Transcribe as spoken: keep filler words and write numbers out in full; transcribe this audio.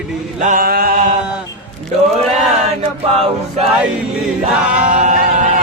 दिला, डोळ्यान पाऊस लिला.